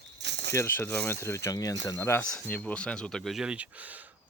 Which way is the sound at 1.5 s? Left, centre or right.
Left.